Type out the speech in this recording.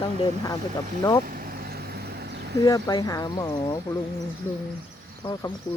ต้องเดินทางไปกับนก เพื่อไปหาหมอลุงพ่อคำคู